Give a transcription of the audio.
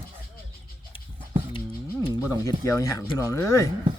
บ่ต้องเฮ็ดเจียวยากพี่น้องเอ้ย